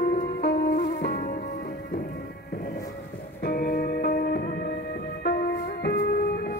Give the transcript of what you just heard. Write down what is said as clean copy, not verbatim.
(no speech)